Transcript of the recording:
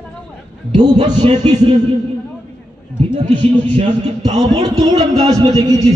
2 over 37 run बिना किसी नुकसान के ताबड़तोड़ अंदाज में देखिए।